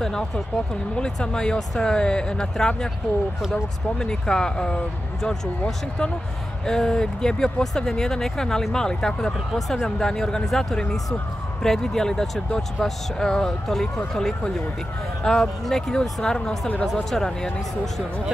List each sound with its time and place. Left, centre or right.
0.0 s speech: centre
4.0 s speech: centre
6.6 s speech: centre
9.5 s speech: centre
9.8 s speech: centre
16.8 s speech: centre